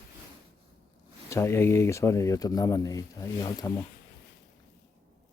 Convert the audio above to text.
자, 여기 손에 좀 남았네. 자, 이거 핥아먹.